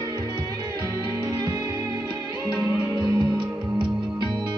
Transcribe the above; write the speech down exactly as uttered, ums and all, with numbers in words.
(no speech)